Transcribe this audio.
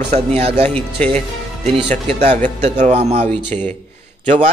વરસાદની આગાહી છે તેની શક્યતા વ્યક્ત કરવામાં આવી છે. જો વાત